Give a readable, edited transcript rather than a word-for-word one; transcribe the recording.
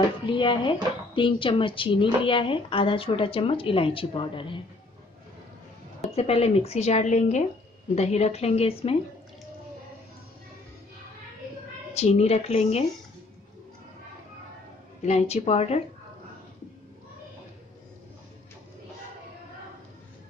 बर्फ़ लिया है, 3 चम्मच चीनी लिया है, आधा छोटा चम्मच इलायची पाउडर है। सबसे पहले मिक्सी जार लेंगे, दही रख लेंगे इसमें, चीनी रख लेंगे, इलायची पाउडर।